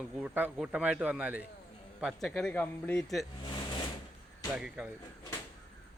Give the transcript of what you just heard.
കൂട്ടമായിട്ട് വന്നാലേ പച്ചക്കറി കംപ്ലീറ്റ് ഇതാക്കി കളയും.